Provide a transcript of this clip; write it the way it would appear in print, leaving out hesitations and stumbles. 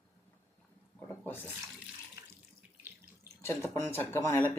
కూడా పోసేసుకుందాం. చింతపండు చక్కగా మనం ఎలా.